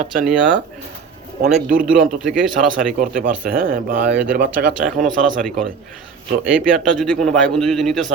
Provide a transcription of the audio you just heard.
বাচ্চা নিয়ে অনেক দূর দূরান্ত থেকে সারাসারি করতে পারছে, হ্যাঁ, বা এদের বাচ্চা কাচ্চা এখনও সারাসারি করে। তো এই পেয়ারটা যদি কোনো ভাই বন্ধু যদি নিতে চায়।